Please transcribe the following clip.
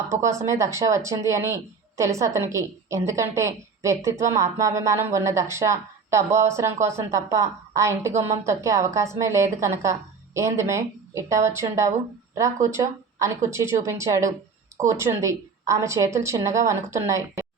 అప్పు కోసమే దక్ష వచ్చింది అని తెలుసు అతనికి. ఎందుకంటే వ్యక్తిత్వం, ఆత్మాభిమానం ఉన్న దక్ష డబ్బు అవసరం కోసం తప్ప ఆ ఇంటి గుమ్మం తొక్కే అవకాశమే లేదు కనుక. ఏందిమే ఇట్టా వచ్చుండావు, రా కూర్చో అని కుర్చీ చూపించాడు. కూర్చుంది. ఆమె చేతులు చిన్నగా వణుకుతున్నాయి.